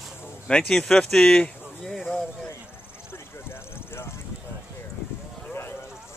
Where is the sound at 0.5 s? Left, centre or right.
Centre.